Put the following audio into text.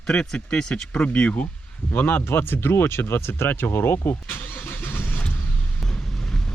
30 тисяч пробігу. Вона 22 чи 23 року.